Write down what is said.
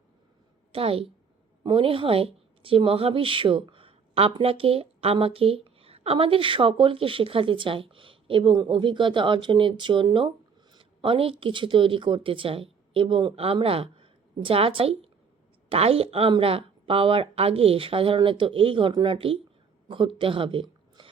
তাই মনে হয় যে মহাবিশ্ব আপনাকে, আমাকে, আমাদের সকলকে শেখাতে চায় এবং অভিজ্ঞতা অর্জনের জন্য অনেক কিছু তৈরি করতে চায় এবং আমরা যা চাই তাই আমরা পাওয়ার আগে সাধারণত এই ঘটনাটি ঘটতে হবে।